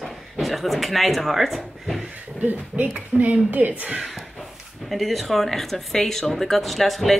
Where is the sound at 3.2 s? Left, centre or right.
Right.